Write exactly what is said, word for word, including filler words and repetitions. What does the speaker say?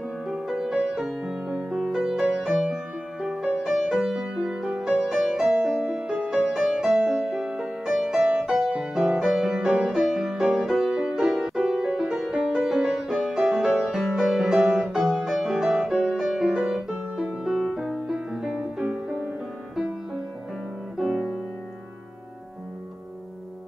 (no speech)